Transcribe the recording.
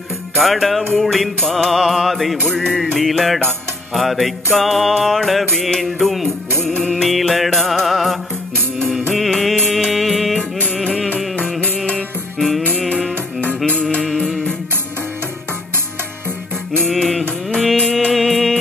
கடவுளின் பாதை உள்ளிலடா, அதை காண வேண்டும் உன்னிலடா.